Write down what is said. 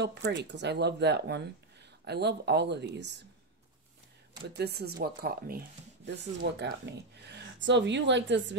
So pretty, because I love that one. I love all of these. But this is what caught me. This is what got me. So if you like this